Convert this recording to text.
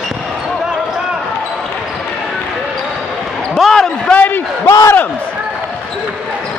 Bottoms, baby! Bottoms!